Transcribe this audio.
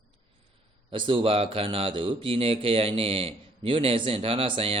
အဆိုပါအခမ်းအနားသို့ ပြည်နယ်ခရိုင်နှင့်မြို့နယ်ဆင့်ဌာနဆိုင်ရာ